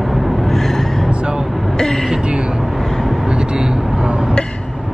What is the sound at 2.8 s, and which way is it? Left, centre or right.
Vehicle, centre.